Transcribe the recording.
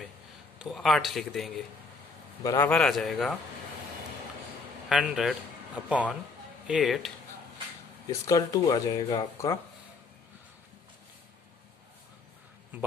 तो 8 लिख देंगे, बराबर आ जाएगा 100 upon 8 equal to आ जाएगा आपका।